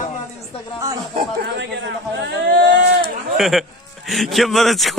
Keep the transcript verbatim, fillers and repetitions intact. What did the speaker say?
Instagramda Kim birinchi?